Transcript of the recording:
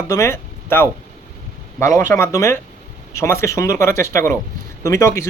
মাধ্যমে দাও, ভালোবাসার মাধ্যমে সমাজকে সুন্দর করার চেষ্টা করো। তুমি তো কিছু।